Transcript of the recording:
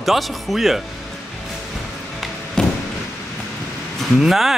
Dat is een goeie. Nice.